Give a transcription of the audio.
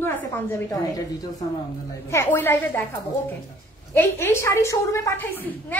আছে পাঞ্জাবিটা অনেক। এটা ডিটেইলস আমরা লাইভে, হ্যাঁ, ওই লাইভে দেখাবো। ওকে, এই শাড়ি শোরুমে পাঠাইছি।